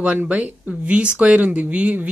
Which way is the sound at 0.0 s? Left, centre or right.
Right.